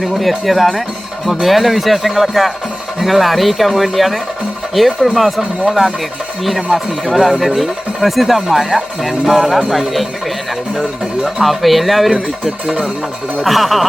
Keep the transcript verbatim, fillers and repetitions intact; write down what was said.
കൂടി എത്തിയതാണ്. അപ്പോൾ വേല വിശേഷങ്ങളൊക്കെ നിങ്ങളെ അറിയിക്കാൻ വേണ്ടിയാണ്. ഏപ്രിൽ മാസം മൂന്നാം തീയതി, മീനമാസം ഇരുപതാം തീയതി പ്രസിദ്ധമായ നെന്മാറ വല്ലങ്ങി വേല. എല്ലാവരും വരിക. അപ്പൊ എല്ലാവരും ടിക്കറ്റ് പറഞ്ഞാൽ.